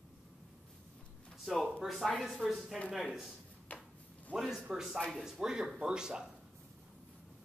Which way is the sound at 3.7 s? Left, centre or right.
Left.